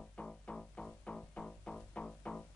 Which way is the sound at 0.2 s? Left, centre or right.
Left.